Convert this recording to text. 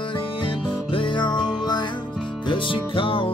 And they all laughed 'cause she called.